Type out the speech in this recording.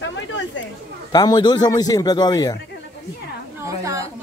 Está muy dulce. ¿Está muy dulce o muy simple todavía? No, está.